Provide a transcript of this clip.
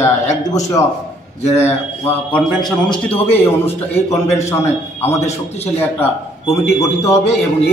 একদিবসীয় যে কনভেনশন অনুষ্ঠিত হবে, এই কনভেনশনে আমাদের শক্তিশালী একটা কমিটি গঠিত হবে এবং এই।